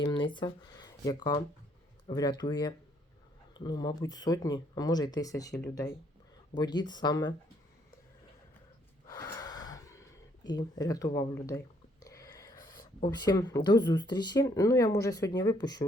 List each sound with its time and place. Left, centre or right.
0.0 s a sound: centre
0.3 s speech: centre
6.6 s speech: centre
9.0 s gasp: centre
10.4 s speech: centre
12.0 s a sound: centre
13.1 s speech: centre